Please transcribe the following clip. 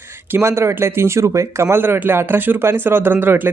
किमान दर भेटले 300 रुपये, कमाल दर भेटले 1800 रुपये आणि सर्वात दर भेटले.